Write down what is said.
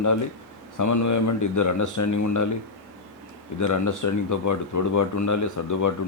ఉండాలి. సమన్వయం అంటే ఇద్దరు అండర్స్టాండింగ్ ఉండాలి. ఇద్దరు అండర్స్టాండింగ్తో పాటు తోడుబాటు ఉండాలి, సర్దుబాటు.